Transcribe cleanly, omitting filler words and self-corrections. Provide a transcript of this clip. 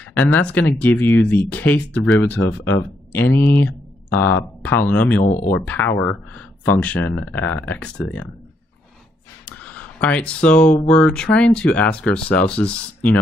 And that's going to give you the kth derivative of any polynomial or power function x to the n. All right, so we're trying to ask ourselves is,